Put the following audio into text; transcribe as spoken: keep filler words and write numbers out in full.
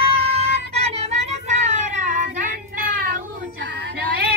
तन मन सारा झंडा ऊंचा रहे.